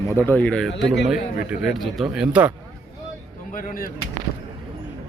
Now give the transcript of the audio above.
మొదట ఈడ ఎద్దులు ఉన్నాయి, వీటి రేట్ చూద్దాం. ఎంత? 92.